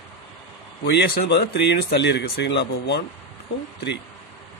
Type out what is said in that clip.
Y axis வந்து பார்த்தா 3 units தள்ளி இருக்குது, சரிங்களா? அப்போ 1 2 3.